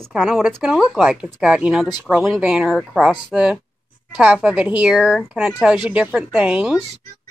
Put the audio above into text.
Is kind of what it's going to look like. It's got, you know, the scrolling banner across the top of it here. Kind of tells you different things.